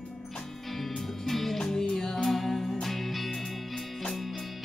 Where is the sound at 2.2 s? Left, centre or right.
Centre.